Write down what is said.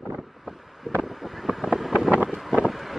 (no speech)